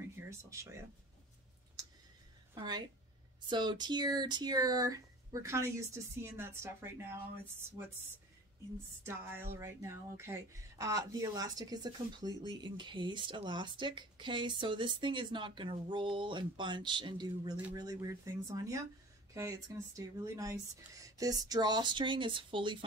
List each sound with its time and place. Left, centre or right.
0.1 s speech: centre
3.4 s speech: centre
8.7 s speech: centre